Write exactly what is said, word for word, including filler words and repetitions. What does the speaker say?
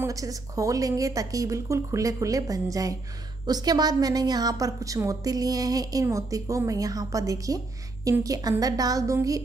अच्छे से खोल लेंगे ताकि ये बिल्कुल खुले खुले बन जाए। उसके बाद मैंने यहाँ पर कुछ मोती लिए हैं। इन मोती को मैं यहाँ पर देखिए इनके अंदर डाल दूंगी।